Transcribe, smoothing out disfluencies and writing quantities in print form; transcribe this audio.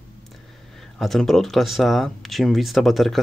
A ten proud klesá, čím víc ta baterka